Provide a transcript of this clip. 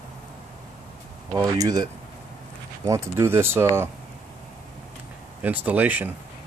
All you that want to do this installation.